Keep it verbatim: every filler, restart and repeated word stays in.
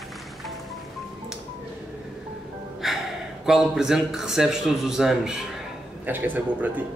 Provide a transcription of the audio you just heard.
Qual o presente que recebes todos os anos? Acho que essa é boa para ti.